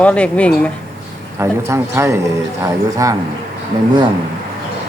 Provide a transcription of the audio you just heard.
เลขวิ่งไหม ถ้าอยู่ทางไทยถ้าอยู่ทางในเมือง